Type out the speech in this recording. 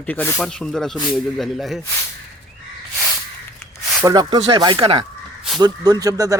ठिकाणी फार सुंदर असं नियोजन झालेलं आहे. पण डॉक्टर साहेब, ऐका ना, दोन दोन शब्द जरा.